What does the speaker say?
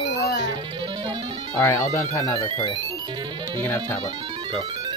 All right, all done. Time out, Victoria. You can have tablet. Go.